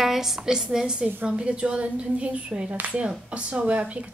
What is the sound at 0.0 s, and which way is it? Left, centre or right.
A woman's voice, centre.